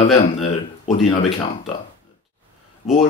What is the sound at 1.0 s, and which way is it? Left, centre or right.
Speech, centre.